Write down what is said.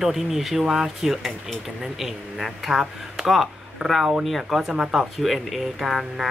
ที่มีชื่อว่า Q&A กันนั่นเองนะครับ ก็เราเนี่ยก็จะมาตอบ Q&A กันนะ